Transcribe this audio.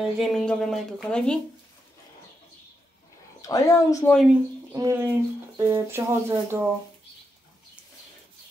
Gamingowy mojego kolegi. A ja już, moi mili, przechodzę do.